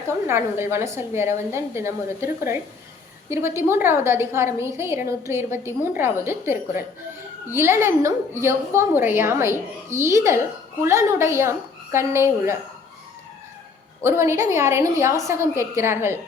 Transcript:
வணக்கம். நான் உங்கள் வனசெல்வி அரவிந்தன். தினம் ஒரு திருக்குறள். 23வது அதிகாரம் ஈகை 223வது திருக்குறள். இலனென்னும் எவ்வ முறையாமை ஈதல் குலனுடையாம் கண்ணே உள. ஒருவனிடம் யாரேனும் யாசகம் கேட்கிறார்கள்.